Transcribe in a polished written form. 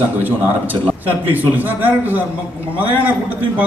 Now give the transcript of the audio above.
அங்கே வச்சு ஒன்று ஆரம்பிச்சிடலாம். சார் ப்ளீஸ் சொல்லுங்க. Sir director sir, உங்கள் மதையான கூட்டத்தையும்.